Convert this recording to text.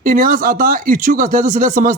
येण्यास आता इच्छुक असल्याचं सध्या समजतं.